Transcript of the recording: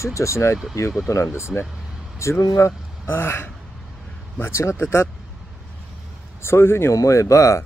躊躇しないということなんですね。自分が、ああ、間違ってた、そういうふうに思えば、